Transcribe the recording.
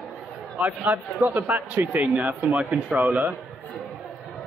I've got the battery thing now for my controller.